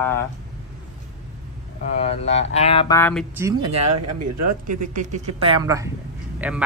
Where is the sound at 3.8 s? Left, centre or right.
Right.